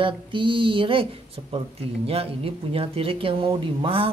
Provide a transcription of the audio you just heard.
T-Rex. Sepertinya ini punya T-Rex yang mau dimakan.